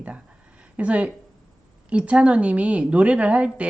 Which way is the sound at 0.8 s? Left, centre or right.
Centre.